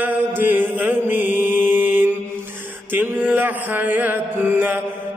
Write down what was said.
أمين، تملى حياتنا.